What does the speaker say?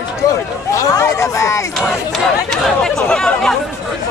Ајде, бе!